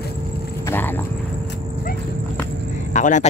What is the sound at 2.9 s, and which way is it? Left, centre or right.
Vehicle, left.